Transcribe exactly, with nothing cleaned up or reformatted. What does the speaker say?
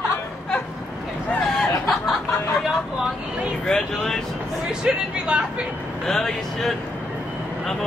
Happy birthday. Are y'all vlogging? Congratulations. We shouldn't be laughing. No, you shouldn't. I'm